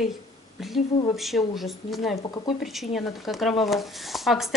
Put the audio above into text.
Блевы вообще ужас. Не знаю, по какой причине она такая кровавая. А, кстати,